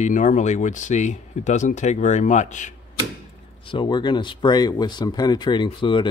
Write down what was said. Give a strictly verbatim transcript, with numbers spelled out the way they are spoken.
You normally would see. It doesn't take very much. So we're gonna spray it with some penetrating fluid.